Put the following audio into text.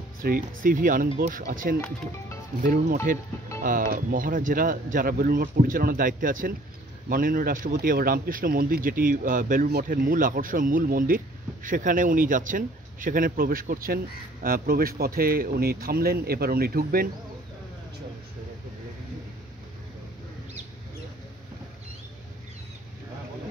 Shri CV আনন্দ বোস আছেন, বেলুড় মঠের মহারাজেরা যারা বেলুড় মঠ পরিচালনার দায়িত্বে আছেন। মাননীয় রাষ্ট্রপতি আবার রামকৃষ্ণ মন্দির, যেটি বেলুড় মঠের মূল আকর্ষণ, মূল মন্দির, সেখানে উনি যাচ্ছেন, সেখানে প্রবেশ করছেন। প্রবেশ পথে উনি থামলেন, এবার উনি ঢুকবেন।